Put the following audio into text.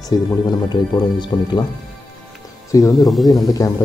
So இது மூலிமா நம்ம ட்ரைபோடும் யூஸ் பண்ணிக்கலாம். ஸோ இது வந்து ரொம்பவே நல்ல கேமரா.